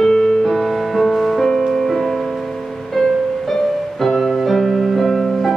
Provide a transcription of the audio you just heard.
(no speech)